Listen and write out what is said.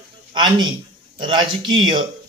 आणि राजकीय.